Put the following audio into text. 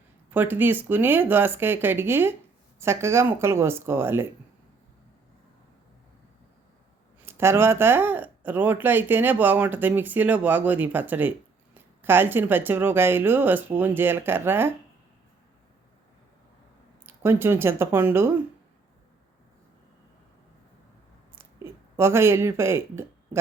పొట్టు తీసుకుని దోసకాయ కడిగి చక్కగా ముక్కలు కోసుకోవాలి. తర్వాత రోట్లో అయితేనే బాగుంటుంది, మిక్సీలో బాగోదు ఈ పచ్చడి. కాల్చిన పచ్చిమిరపకాయలు, ఒక స్పూన్ జీలకర్ర, కొంచెం చింతపండు, ఒక ఎల్లిపాయ.